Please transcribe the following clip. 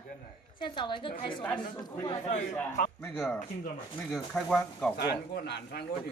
现在找了一个开锁的师傅过来。那个开关搞过。